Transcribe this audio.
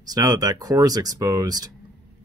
So now that that core is exposed,